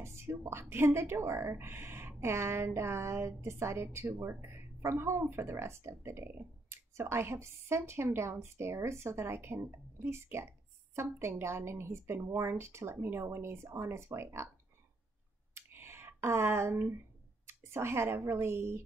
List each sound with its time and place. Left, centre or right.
0.0 s speech: right
15.5 s a sound: right
17.5 s speech: right